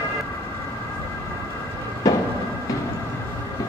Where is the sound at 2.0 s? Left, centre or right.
Left.